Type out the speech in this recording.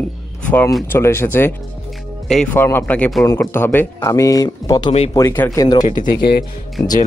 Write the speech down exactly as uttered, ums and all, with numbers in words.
Form চলে এসেছে। এই ফর্ম আপনাকে পূরণ করতে হবে। আমি প্রথমেই পরীক্ষার কেন্দ্র সেটি থেকে জেলা।